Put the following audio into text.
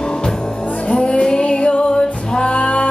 Take your time.